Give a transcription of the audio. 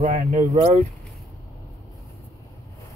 Brand new road.